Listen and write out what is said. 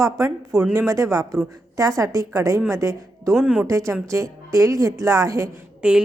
आपण फोडणीमध्ये वापरू. त्यासाठी कढईमध्ये 2 मोठे चमचे तेल घेतलं आहे. तेल.